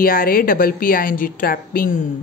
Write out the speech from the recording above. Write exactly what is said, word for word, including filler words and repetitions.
R A double P I N G, trapping.